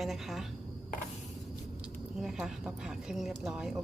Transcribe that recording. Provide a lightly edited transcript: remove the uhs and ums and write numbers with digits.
นะคะ นี่นะคะ เราผ่าครึ่งเรียบร้อยโอ